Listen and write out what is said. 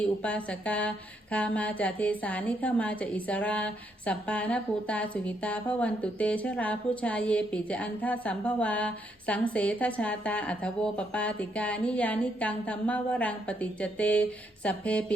upāsakā, gāmā ca desā nigamā ca issarā, sappāṇabhūtā sukhitā bhavantu te. Jalābujā yepi ca aṇḍasambhavā, saṃsedajātā athavopapātikā, niyyānikaṃ dhammavaraṃ paṭicca te, sabbepi